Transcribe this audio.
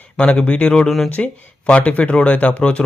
మనకు BT road నుంచి 40 feet road అయితే అప్రోచ్.